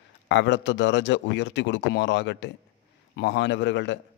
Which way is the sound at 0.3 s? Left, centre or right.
Left.